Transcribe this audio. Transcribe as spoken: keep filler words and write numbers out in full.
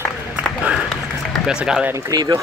Com essa galera incrível.